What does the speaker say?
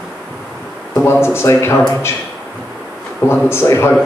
The ones that say courage. The ones that say hope.